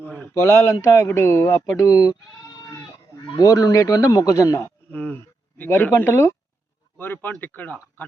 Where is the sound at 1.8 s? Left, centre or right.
Left.